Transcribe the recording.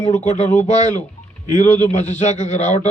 3 కోట్ల రూపాయలు ఈరోజు మత్స్యశాఖకు రావటం.